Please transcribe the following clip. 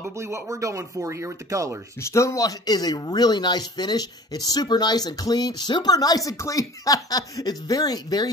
Probably what we're going for here with the colors. Your stonewash is a really nice finish. It's super nice and clean. Super nice and clean. It's very, very